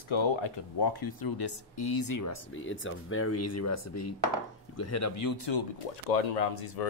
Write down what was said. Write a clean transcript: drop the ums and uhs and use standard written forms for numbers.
Go. I could walk you through this easy recipe. It's a very easy recipe. You could hit up YouTube, you could watch Gordon Ramsay's version.